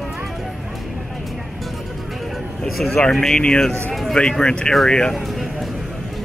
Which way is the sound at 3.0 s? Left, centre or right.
Centre.